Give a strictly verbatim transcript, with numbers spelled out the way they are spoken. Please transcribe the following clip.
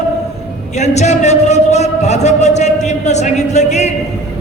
यांच्या नेतृत्वात भाजपच्या टीमनं सांगितलं की.